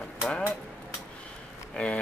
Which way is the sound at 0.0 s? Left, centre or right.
Centre.